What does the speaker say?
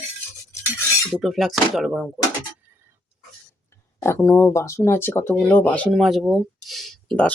দুটো ফ্লাক্সে জল গরম করবো। এখনও বাসন আছে কতগুলো, বাসন মাজবো। বাসন।